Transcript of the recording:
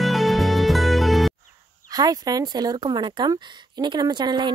Hi friends, எல்லோருக்கும் வணக்கம். இன்றைக்கி நம்ம சேனலில்